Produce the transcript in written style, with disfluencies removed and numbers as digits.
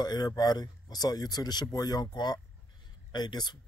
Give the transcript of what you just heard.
Everybody, what's up, YouTube? This your boy Young Guap. Hey, this